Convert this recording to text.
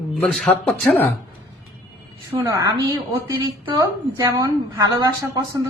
মানে স্বাদ পাচ্ছে না? শুনো, আমি অতিরিক্ত যেমন ভালোবাসা পছন্দ।